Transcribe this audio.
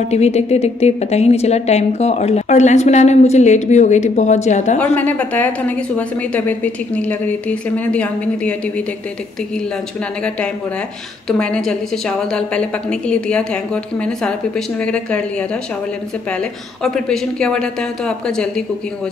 TV देखते देखते पता ही नहीं चला टाइम का, और लंच बनाने में मुझे लेट भी हो गई थी बहुत ज़्यादा। और मैंने बताया था ना कि सुबह से मेरी तबीयत भी ठीक नहीं लग रही थी, इसलिए मैंने ध्यान भी नहीं दिया टीवी देखते देखते कि लंच बनाने का टाइम हो रहा है। तो मैंने जल्दी से चावल दाल पहले पकने के लिए दिया। Thank God कि मैंने सारा प्रिपरेशन वगैरह कर लिया था शावर लेने से पहले, और प्रिपरेशन किया हुआ रहता है तो आपका जल्दी कुकिंग हो।